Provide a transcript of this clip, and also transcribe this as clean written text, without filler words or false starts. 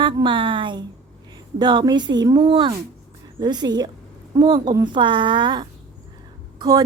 ากมาย ดอกมีสีม่วง หรือสี ม่วงอมฟ้า โคน